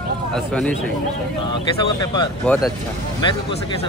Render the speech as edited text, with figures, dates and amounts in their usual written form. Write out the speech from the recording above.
अश्वनी सिंह। कैसा हुआ पेपर? बहुत अच्छा। मैथ का क्वेश्चन कैसा?